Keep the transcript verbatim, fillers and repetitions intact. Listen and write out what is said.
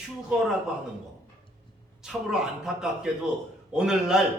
휴거라고 하는 거. 참으로 안타깝게도 오늘날.